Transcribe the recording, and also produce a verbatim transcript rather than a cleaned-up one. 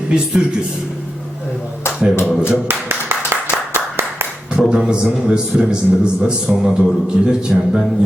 Biz Türk'üz. Eyvallah hocam. Programımızın ve süremizin de hızla sonuna doğru gelirken ben